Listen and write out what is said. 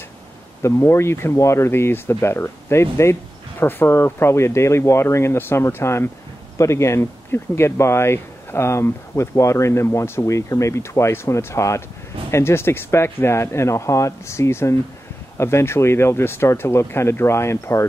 The more you can water these, the better. They prefer probably a daily watering in the summertime, but again, you can get by with watering them once a week or maybe twice when it's hot. And just expect that in a hot season, eventually they'll just start to look kind of dry and parched.